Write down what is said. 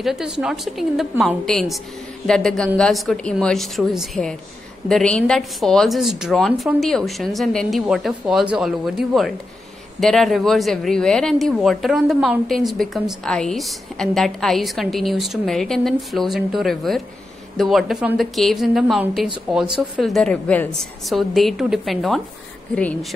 Bhagirath is not sitting in the mountains that the Gangas could emerge through his hair. The rain that falls is drawn from the oceans and then the water falls all over the world. There are rivers everywhere and the water on the mountains becomes ice, and that ice continues to melt and then flows into river. The water from the caves in the mountains also fill the wells, so they too depend on rain.